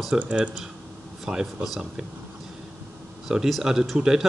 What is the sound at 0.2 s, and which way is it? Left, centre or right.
A man's voice, centre.